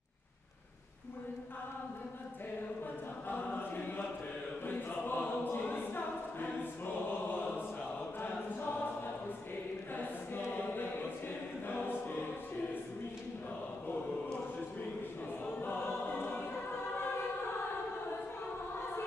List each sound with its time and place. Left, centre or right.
3.3 s choir: left
7.2 s choir: left
10.4 s choir: left
15.4 s choir: left